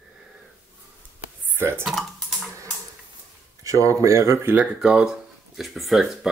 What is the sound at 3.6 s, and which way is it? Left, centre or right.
Speech, right.